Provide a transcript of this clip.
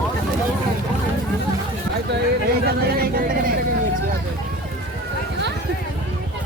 এইখান থেকে।